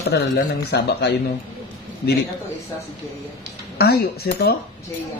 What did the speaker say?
Tralala nang saba kayo no. Dili. Ito isa si Jaya. Ay, sito? Jaya.